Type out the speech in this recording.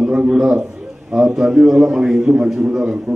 అందరం కూడా ఆ తల్లి వల్ల మన ఇల్లు మంచిగా ఉండాలనుకుంటున్నాం.